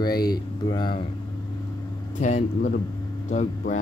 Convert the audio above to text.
Gray, brown, tan, little dark brown.